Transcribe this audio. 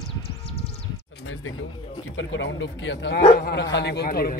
Match देखे, keeper को round of किया था, पूरा खाली गोल था।